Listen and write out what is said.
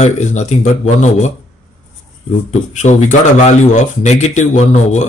Is nothing but 1 over root 2. So we got a value of negative 1 over